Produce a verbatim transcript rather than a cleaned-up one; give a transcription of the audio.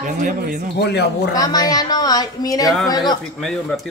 Ya no, ya porque no. Julio, aburro. Cama ya no hay. Mire el fuego. Medio, medio ratito.